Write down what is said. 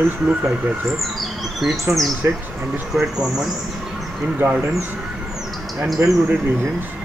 Blue flycatcher. It feeds on insects and is quite common in gardens and well-wooded regions.